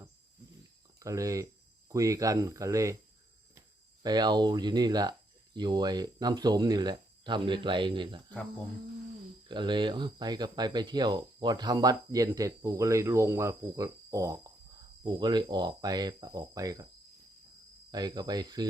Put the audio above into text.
ก็เลยคุยกันก็เลย ไปเอาอยู่นี่แหละ อยู่ไอ้น้ำสมนี่แหละถ้ำเหล็กไหลนี่แหละ ครับผม ก็เลยไปก็ไปไปเที่ยว พอทำวัดเย็นเสร็จปู่ก็เลยลงมาปู่ก็ออก ปู่ก็เลยออกไปออกไปก็ไปซื้อ